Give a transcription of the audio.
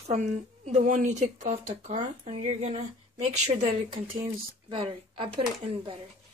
From the one you take off the car, and you're gonna make sure that it contains battery. I put it in battery.